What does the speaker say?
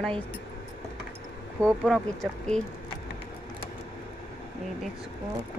खोपरों की चक्की, ये देख सको।